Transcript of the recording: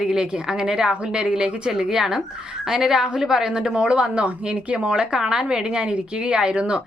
അരികിലേക്ക്. അങ്ങനെ രാഹുലിന്റെ അരികിലേക്ക് ചെല്ലുകയാണ്. അങ്ങനെ രാഹുൽ പറയുന്നുണ്ട്, മോള് വന്നോ, എനിക്ക് മോളെ കാണാൻ വേണ്ടി ഞാൻ ഇരിക്കുകയായിരുന്നു.